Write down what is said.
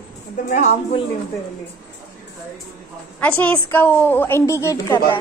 मतलब मैं हार्मफुल नहीं हूँ तेरे लिए। अच्छा, इसका वो इंडिकेट कर रहा है।